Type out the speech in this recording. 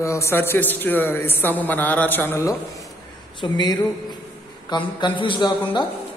Search చేసి ఇస్తాము మన ఆర్ఆర్ ఛానల్లో. సో మీరు కన్ఫ్యూజ్ కాకుండా.